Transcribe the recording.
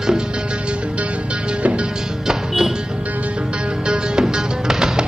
(no speech)